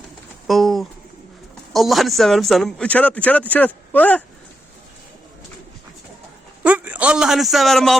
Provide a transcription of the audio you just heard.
Oo. Allah'ını severim senin. İçeri at, içeri at, içeri at. Hüp, Allah'ını severim.